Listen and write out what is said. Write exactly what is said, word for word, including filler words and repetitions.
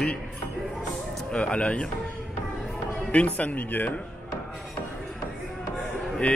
Euh, à l'ail, une San Miguel. Et